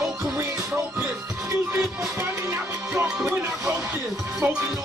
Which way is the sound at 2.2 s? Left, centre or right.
Right.